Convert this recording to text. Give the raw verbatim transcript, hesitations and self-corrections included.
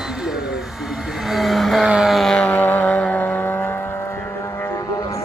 Ce week-end.